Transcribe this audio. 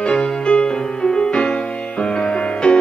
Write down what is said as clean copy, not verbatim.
(no speech)